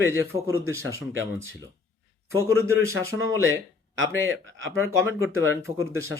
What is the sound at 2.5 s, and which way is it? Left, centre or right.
Speech, centre.